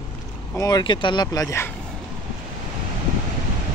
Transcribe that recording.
Vamos a ver qué tal la playa.